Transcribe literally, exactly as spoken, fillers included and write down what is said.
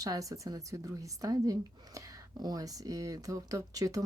Це на цій другій стадії. Ось, і тобто, чи то.